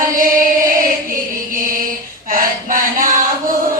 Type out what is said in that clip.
తిరిగే పద్మనాభుడు.